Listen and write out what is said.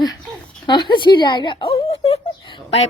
ฉีดยาอีกแล้วโอ้ ไป